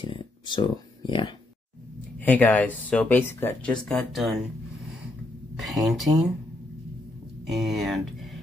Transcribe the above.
So, yeah. Hey guys, so basically I just got done painting, and